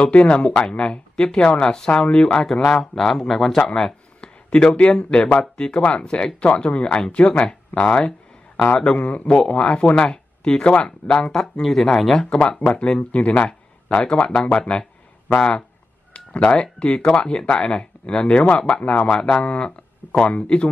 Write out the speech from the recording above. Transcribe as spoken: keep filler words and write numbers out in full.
Đầu tiên là mục ảnh này, tiếp theo là sao lưu iCloud, đó, mục này quan trọng này. Thì đầu tiên để bật thì các bạn sẽ chọn cho mình ảnh trước này. Đấy, à, đồng bộ hóa iPhone này thì các bạn đang tắt như thế này nhé, các bạn bật lên như thế này. Đấy, các bạn đang bật này. Và đấy thì các bạn hiện tại này, nếu mà bạn nào mà đang còn ít dung.